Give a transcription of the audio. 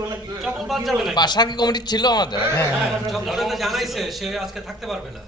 চপল বাদ যাবে না। বাসা কি কমিটি ছিল আমাদের? চপল জানাইছে সে আজকে থাকতে পারবে না।